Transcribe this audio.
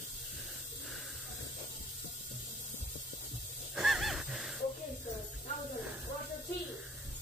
Okay, so now we're gonna brush our teeth.